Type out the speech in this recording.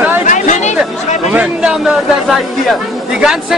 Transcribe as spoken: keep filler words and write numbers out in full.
Seid Kinder, Kindermörder seid ihr. Die ganze